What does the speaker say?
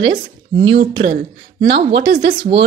Is neutral. Now what is this word?